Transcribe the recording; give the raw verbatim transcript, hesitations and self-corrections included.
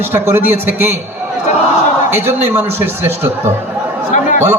চেষ্টা করে দিয়েছে কে? এজন্যই মানুষের শ্রেষ্ঠত্ব।